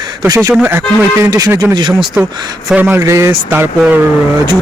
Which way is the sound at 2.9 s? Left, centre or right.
Right.